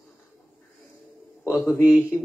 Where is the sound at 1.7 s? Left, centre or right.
Centre.